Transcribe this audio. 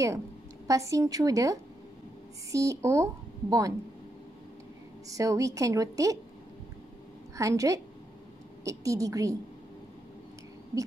Here, passing through the CO bond. So we can rotate 180 degree.